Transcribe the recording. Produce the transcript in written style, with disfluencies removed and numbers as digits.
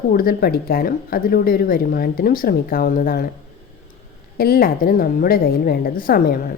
കൂടുതൽ പഠിക്കാനും അതിലൂടെ ഒരു വരുമാനത്തിനും ശ്രമിക്കാവുന്നതാണ്. എല്ലാത്തിനും നമ്മുടെ കയ്യിൽ വേണ്ടത് സമയമാണ്.